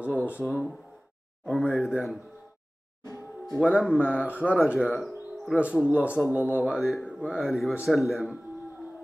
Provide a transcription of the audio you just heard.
Olsun Umeyr'den. وَلَمَّا خَرَجَ Resulullah sallallahu aleyhi ve sellem.